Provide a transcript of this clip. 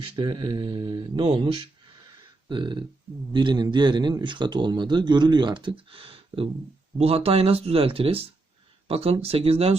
İşte ne olmuş? Birinin diğerinin 3 katı olmadığı görülüyor artık. Bu hatayı nasıl düzeltiriz? Bakın 8'den